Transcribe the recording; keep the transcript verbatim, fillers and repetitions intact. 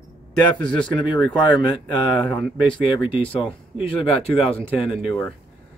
D E F is just gonna be a requirement uh, on basically every diesel, usually about two thousand ten and newer.